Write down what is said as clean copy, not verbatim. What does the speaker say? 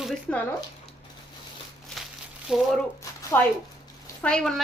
చూపిస్తున్నాను. 4, 5, 5 ఉన్నాయి.